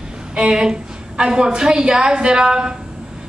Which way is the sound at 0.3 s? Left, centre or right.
Right.